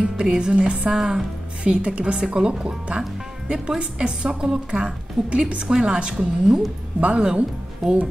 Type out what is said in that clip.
Preso nessa fita que você colocou, tá? Depois é só colocar o clips com elástico no balão ou